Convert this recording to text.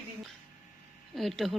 এটা।